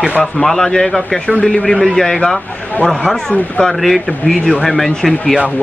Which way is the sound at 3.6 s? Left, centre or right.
Centre.